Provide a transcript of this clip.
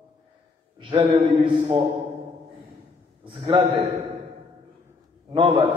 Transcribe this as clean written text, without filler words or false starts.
Željeli bismo zgrade, novac.